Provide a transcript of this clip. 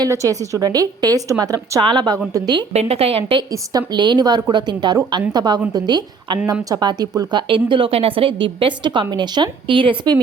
చేసి చూడండి, టేస్ట్ మాత్రం చాలా బాగుంటుంది. బెండకాయ అంటే ఇష్టం లేని వారు కూడా తింటారు, అంత బాగుంటుంది. అన్నం, చపాతీ, పుల్కా ఎందులోకైనా సరే the best combination. ఈ రెసిపీ.